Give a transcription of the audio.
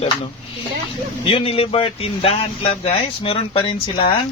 Club, no? Unilever Tindahan Club, guys. Meron pa rin silang